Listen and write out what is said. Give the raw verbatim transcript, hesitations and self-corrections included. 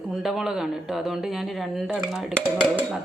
ഉണ്ടമുളകാണ് കേട്ടോ, അതുകൊണ്ട് ഞാൻ രണ്ടെണ്ണം എടുക്കുന്നുള്ളൂ.